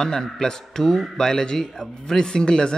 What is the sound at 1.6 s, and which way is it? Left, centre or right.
Speech, centre.